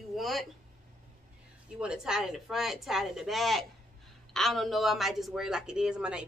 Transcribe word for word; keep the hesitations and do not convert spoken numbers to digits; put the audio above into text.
You want. You want to tie it in the front, tie it in the back. I don't know. I might just wear it like it is. I might not